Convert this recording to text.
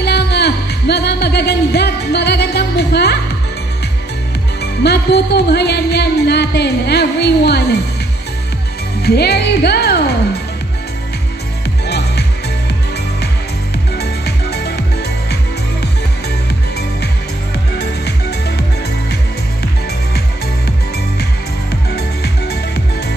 Mga magagandang mukha. Matutunghayan yan natin, everyone. There you go!